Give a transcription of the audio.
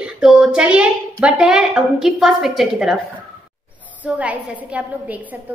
तो चलिए बढ़ते हैं उनकी फर्स्ट पिक्चर की तरफ। सो गाइस, जैसे कि आप लोग देख सकते हो।